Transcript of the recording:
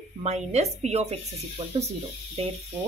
Minus p of x is equal to 0. Therefore,